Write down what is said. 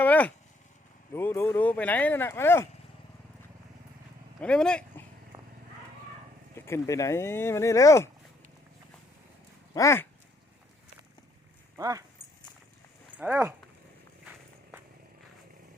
มาเร็ว ดูดูดูไปไหนนั่นน่ะมาเร็ว มานี่มานี่ จะขึ้นไปไหนมานี่เร็ว มา มา มาเร็ว